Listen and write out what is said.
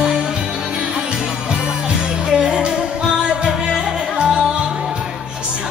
爱的人。